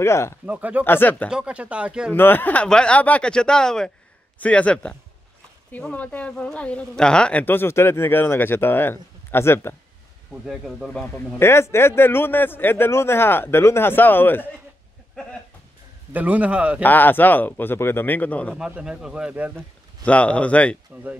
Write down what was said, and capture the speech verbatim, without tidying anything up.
Nalgada. No, yo acepta. Yo cachetada quiero. No, ah, va, cachetada, pues. Sí, acepta. Sí, uno voltea por un lado y el otro. Ajá, entonces usted le tiene que dar una cachetada a él. Acepta. Pues que los dos van por mejor. Es, es de lunes, es de lunes a, de lunes a sábado es. De lunes a... Ah, a sábado, o sea, porque el domingo no. No. Martes, miércoles, jueves, viernes. Sábado, son seis. Son seis.